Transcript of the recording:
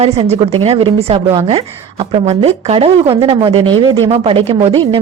மாதிரி செஞ்சு கொடுத்தீங்கன்னா விரும்பி சாப்பிடுவாங்க. அப்புறம் வந்து கடவுளுக்கு வந்து நம்ம அதை நெய்வேத்தியமாக படைக்கும் போது இன்னும்.